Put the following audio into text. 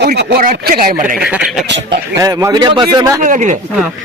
ഒരൊറ്റ കാര്യം പറഞ്ഞേക്കാം. മകുടി അബ്ബാസ് കണ്ടില്ലേ?